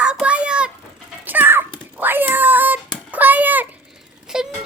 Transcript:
Quiet! Quiet! Quiet!